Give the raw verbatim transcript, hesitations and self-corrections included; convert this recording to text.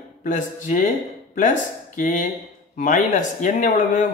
plus J plus K minus N எவ்வளவு?